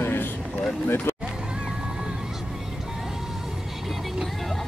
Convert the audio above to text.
Ouais. Mais toi.